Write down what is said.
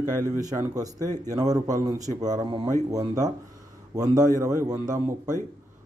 కాయల విషయానికి వస్తే 80 రూపాయల నుంచి ప్రారంభమై 100, 120, 130.